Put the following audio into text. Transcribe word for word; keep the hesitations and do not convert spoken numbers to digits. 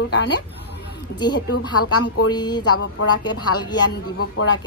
কাৰণে, যিহেতু ভাল কাম কৰি যাব পৰাকৈ, ভাল জ্ঞান দিব পৰাকৈ।